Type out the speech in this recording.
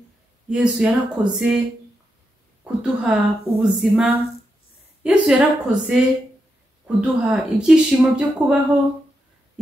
Yezu yarakoze kuduha ubuzima, Yezu yarakoze kuduha ibyishimo byo kubaho.